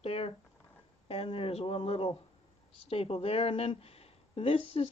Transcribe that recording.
There, and there's one little staple there, and then this is